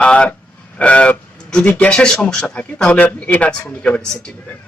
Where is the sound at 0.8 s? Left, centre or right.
Centre.